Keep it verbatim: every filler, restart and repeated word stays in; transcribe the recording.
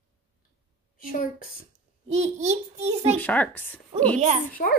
Sharks. He eats these Ooh, like sharks. Eats. Ooh, yeah. Sharks.